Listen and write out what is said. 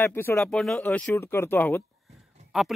Episode आपण shoot करतो आहोत. आपल्या.